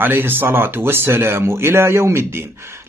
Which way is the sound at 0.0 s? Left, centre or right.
Right.